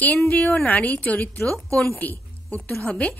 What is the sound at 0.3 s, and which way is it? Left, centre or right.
A woman's voice, left.